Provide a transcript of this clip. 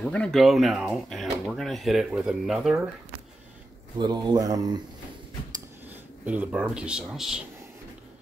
We're going to go now and we're going to hit it with another little bit of the barbecue sauce.